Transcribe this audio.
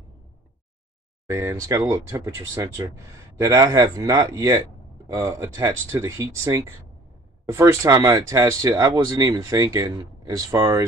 And it's got a little temperature sensor that I have not yet attached to the heatsink. The first time I attached it, I wasn't even thinking as far